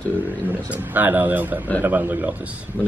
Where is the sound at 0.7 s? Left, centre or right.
Right.